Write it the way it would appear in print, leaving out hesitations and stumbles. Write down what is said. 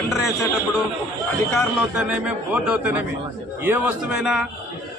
Tender వేసేటప్పుడు అధికారులు అయితేనేమి, బోర్డు అయితేనేమి, ఏ వస్తువైనా.